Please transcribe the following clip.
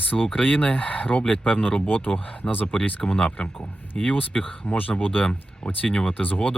Сили України роблять певну роботу на Запорізькому напрямку. Її успіх можна буде оцінювати згодом.